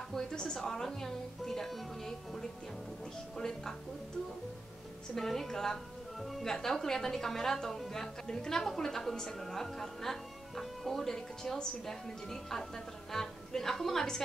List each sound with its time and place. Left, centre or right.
0.1 s speech: centre
5.1 s speech: centre